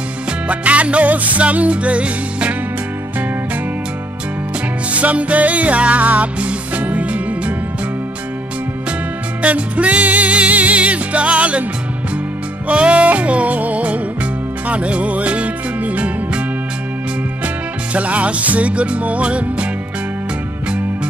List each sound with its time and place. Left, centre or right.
0.5 s music: right
4.9 s music: right
9.4 s music: right
12.6 s music: right
17.9 s music: right